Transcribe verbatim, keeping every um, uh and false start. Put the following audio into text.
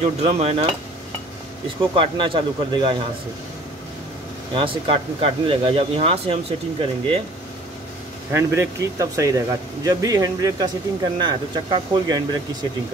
जो ड्रम है ना, इसको काटना चालू कर देगा। यहाँ से यहाँ से काट काटने लगेगा। जब यहाँ से हम सेटिंग करेंगे हैंड ब्रेक की तब सही रहेगा। जब भी हैंड ब्रेक का सेटिंग करना है तो चक्का खोल के हैंड ब्रेक की सेटिंग।